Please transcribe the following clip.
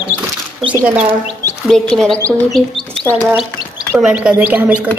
उसी का नाम देख के मैं रखूँगी। फिर इसका नाम कमेंट कर दे कि हम इसका।